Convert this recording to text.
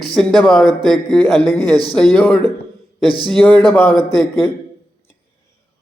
ബ്രിക്സിന്റെ ഭാഗത്തേക്ക് അല്ലെങ്കിൽ SCOയുടെ ഭാഗത്തേക്ക്.